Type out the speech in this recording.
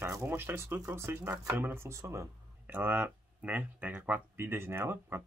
Tá, eu vou mostrar isso tudo pra vocês na câmera funcionando. Ela, né, pega 4 pilhas nela, 4.